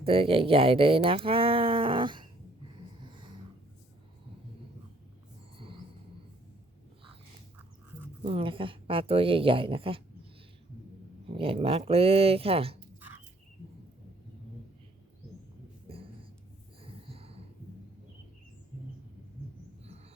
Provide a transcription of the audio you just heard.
ตัวใหญ่ ๆ เลยนะคะ นะคะปลาตัวใหญ่ ๆ นะคะ ใหญ่มากเลยค่ะ